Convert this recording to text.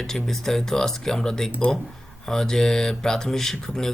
বিস্তারিত আজকে আমরা দেখব যে প্রাথমিক শিক্ষক নিয়োগ।